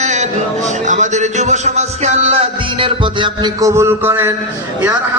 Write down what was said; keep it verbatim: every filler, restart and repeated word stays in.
আমাদের যুব সমাজকে আল্লাহ দ্বীনের পথে আপনি কবুল করেন। ইয়া।